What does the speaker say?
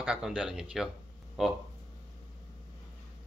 Macacão dela, gente, ó. Ó.